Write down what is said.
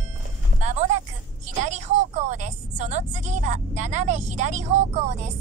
まもなく左方向です。その次は斜め左方向です。